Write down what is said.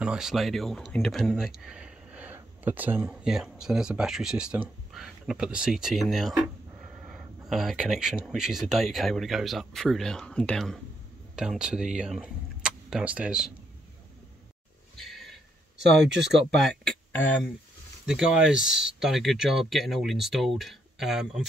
And isolated it all independently. But yeah, so there's the battery system. And I put the CT in now connection, which is the data cable that goes up through there and down to the downstairs. So just got back. The guys done a good job getting all installed.